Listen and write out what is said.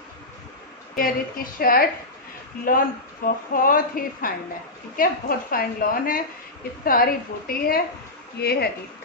ये इसकी shirt, lawn बहुत ही फाइन है, ठीक है, बहुत फाइन लॉन है, ये सारी बूटी है। ये है जी।